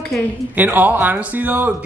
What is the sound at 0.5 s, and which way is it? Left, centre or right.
A woman's voice, right.